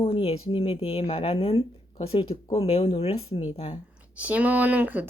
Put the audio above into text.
예수님에 대해 말하는 것을 듣고 매우 놀랐습니다. 시므온은.